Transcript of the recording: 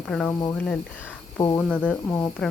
പ്രണവ് മോഹൻലാൽ പോകുന്നത്.